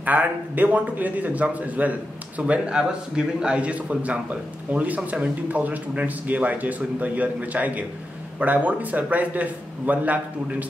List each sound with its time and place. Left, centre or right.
0.0 s a man's voice: right